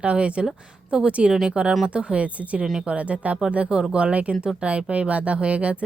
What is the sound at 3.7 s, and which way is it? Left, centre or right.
Speech, right.